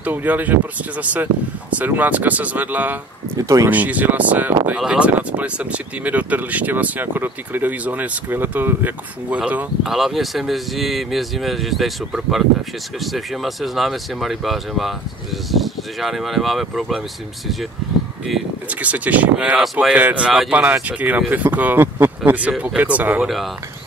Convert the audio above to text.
To udělali, že prostě zase 17 se zvedla, je to jiný. Rozšířila se a teď se nacpali sem tři týmy do trliště, vlastně jako do té klidové zóny, skvěle to jako funguje to. A hlavně sem jezdíme, že tady super parta, se všema se známe s těma rybářema, se žádnýma nemáme problém, myslím si, že i vždycky se těšíme na pokec, rádi, na panáčky, na pivko, se pokecá. Jako pohoda.